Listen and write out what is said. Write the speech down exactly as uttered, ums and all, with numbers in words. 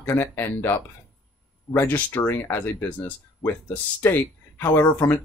Gonna end up registering as a business with the state. However, from an